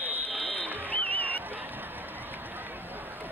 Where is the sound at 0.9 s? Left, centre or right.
Left.